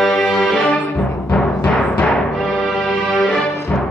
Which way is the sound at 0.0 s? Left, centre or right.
Centre.